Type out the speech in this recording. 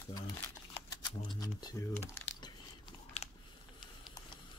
So 1, 2, 3, 4.